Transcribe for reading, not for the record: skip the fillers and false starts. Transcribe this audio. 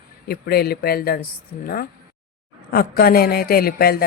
ఇప్పుడు ఎల్లిపాయలు దంచుతున్నా. అక్క నేనైతే ఎల్లిపాయలు.